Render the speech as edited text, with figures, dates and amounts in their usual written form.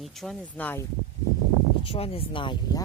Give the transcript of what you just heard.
Нічого не знаю. Нічого не знаю. Я